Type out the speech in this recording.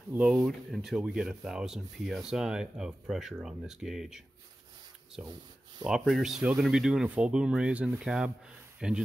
Load until we get 1,000 PSI of pressure on this gauge. So the operator's still going to be doing a full boom raise in the cab. Engine.